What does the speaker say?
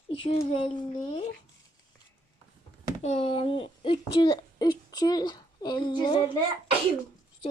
250, 300, 350. 350.